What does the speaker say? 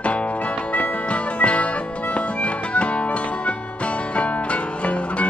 (no speech)